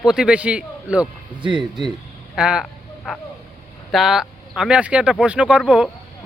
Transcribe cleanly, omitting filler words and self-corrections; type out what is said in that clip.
প্রতিবেশী লোক। জি জি। তা আমি আজকে একটা প্রশ্ন করব।